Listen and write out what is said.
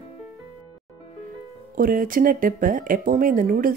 ஒரு சின்ன டிப்பு, எப்போவுமே இந்த நூடுல்ஸ்.